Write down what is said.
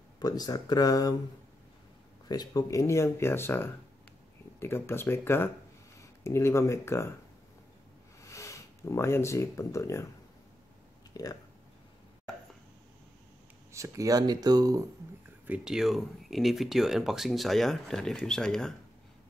Buat Instagram, Facebook. Ini yang biasa 13 mega, ini 5 mega. Lumayan sih bentuknya ya. Sekian itu video ini, video unboxing saya dan review saya.